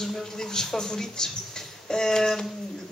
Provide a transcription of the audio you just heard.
Meus livros favoritos.